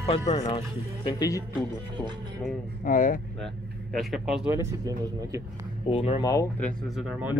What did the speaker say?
Faz burnout. Tentei de tudo, tipo, não. Ah, é? Né? Eu acho que é por causa do LSD mesmo, né? Que o normal, 300 normal, ele